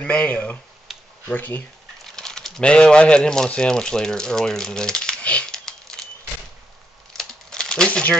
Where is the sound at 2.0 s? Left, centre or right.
Centre.